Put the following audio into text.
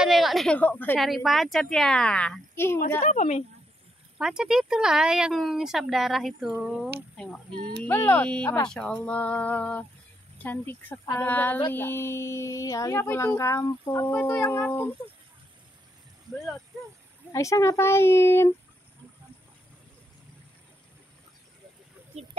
Nengok-nengok. Cari pacet ya. Ih, enggak. Apa, Mi? Pacet itulah yang ngisap darah itu. Tengok di, Belut, apa? Masya Allah. Cantik sekali. Ali pulang kampung. Apa itu yang ngapung tuh? Belut. Aisyah ngapain? Kita.